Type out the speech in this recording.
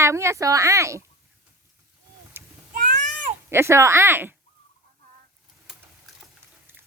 มึงอย่าสออ้าย อย่าสออ้าย